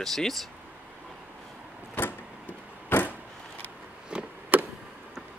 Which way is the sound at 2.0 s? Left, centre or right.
Left.